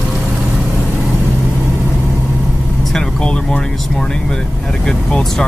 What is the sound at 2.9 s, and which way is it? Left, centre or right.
Speech, centre.